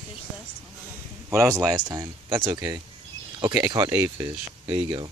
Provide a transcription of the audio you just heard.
Fish last time, I don't think. Well, that was last time. That's okay. Okay, I caught a fish. There you go.